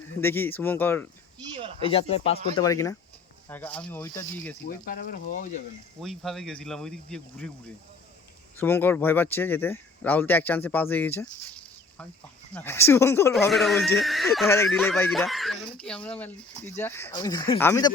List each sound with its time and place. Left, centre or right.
0.2 s speech: centre
1.8 s speech: centre
4.6 s speech: left
6.0 s speech: centre
8.5 s speech: centre